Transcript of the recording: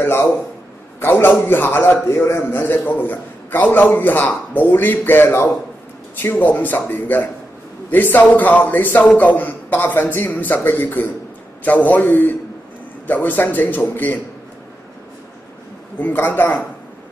樓，9樓以下啦，屌你唔撚使講六層，9樓以下冇 lift 嘅樓，超過50年嘅，你收購50%嘅業權，就可以就會申請重建，咁簡單。